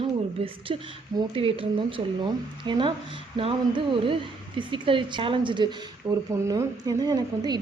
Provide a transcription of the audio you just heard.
ஒரு பெஸ்ட்டு மோட்டிவேட்டர்னு தான் சொல்லணும். ஏன்னா நான் வந்து ஒரு ஃபிசிக்கலி சேலஞ்சுடு ஒரு பொண்ணு. ஏன்னா எனக்கு வந்து.